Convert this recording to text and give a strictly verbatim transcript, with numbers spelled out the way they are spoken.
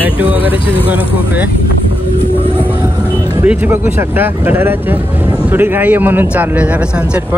Tattoo वगैरेची दुकानं खूप आहे. बीच बघू शकता कडेलाच आहे. थोडी घाई आहे म्हणून चाललोय जरा सनसेट.